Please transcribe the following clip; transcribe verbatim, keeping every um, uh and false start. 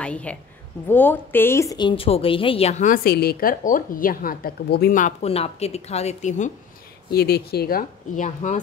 है वो तेईस इंच हो गई है यहाँ से लेकर और यहाँ तक। वो भी मैं आपको नाप के दिखा देती हूँ। ये देखिएगा, यहाँ।